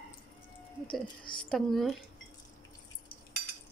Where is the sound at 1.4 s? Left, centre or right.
Centre.